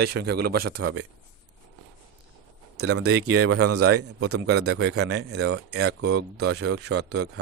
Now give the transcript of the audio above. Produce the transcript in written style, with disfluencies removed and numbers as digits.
এই সংখ্যাগুলো বসাতে হবে। তাহলে আমরা দেখি কীভাবে বসানো যায়। প্রথম করে দেখো এখানে একক, দশক, শতক,